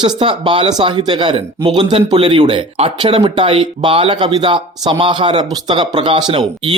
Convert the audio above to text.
പ്രശസ്ത ബാലസാഹിത്യകാരൻ മുകുന്ദൻ പുലരിയുടെ അക്ഷരമിഠായി ബാലകവിതാ സമാഹാര പുസ്തക പ്രകാശനവും ഈ